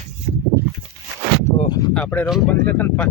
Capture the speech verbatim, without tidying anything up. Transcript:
તો આપણે રોલ બાંધી લેતા ને.